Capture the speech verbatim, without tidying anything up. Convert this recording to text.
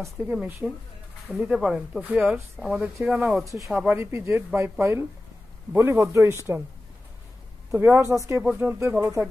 কাছ থেকে মেশিন নিতে পারেন। তো ভিউয়ার্স, আমাদের ঠিকানা হচ্ছে সাভার ইপিজেড বাইপাইল বলিভদ্র স্ট্যান্ড। তো ভিউয়ার্স, আজকে এ পর্যন্ত, ভালো থাকবেন।